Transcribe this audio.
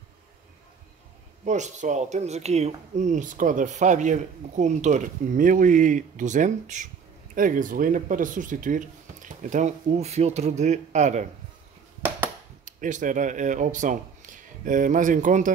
Boas pessoal, temos aqui um Skoda Fabia com o motor 1200 a gasolina para substituir então o filtro de ar. Esta era a opção mais em conta.